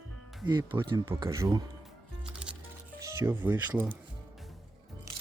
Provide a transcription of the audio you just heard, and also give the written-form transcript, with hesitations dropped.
І потім покажу, що вийшло.